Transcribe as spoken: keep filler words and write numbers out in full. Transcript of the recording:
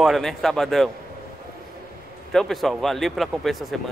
Né? Sabadão. Então, pessoal, valeu pela companhia essa semana.